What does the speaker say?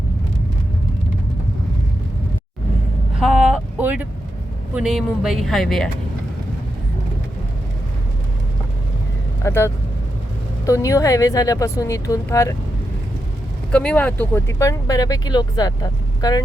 हा old Pune Mumbai highway आहे. आता तो न्यू हायवे झाल्यापासून इथून फार कमी वाहतूक होती, पण बऱ्यापैकी लोक जातात, कारण.